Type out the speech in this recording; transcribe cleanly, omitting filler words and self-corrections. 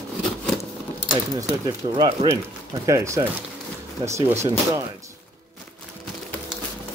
Making this look difficult. Right, we're in. Okay, so let's see what's inside.